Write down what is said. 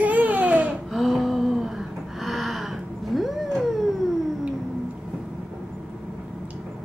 Oh.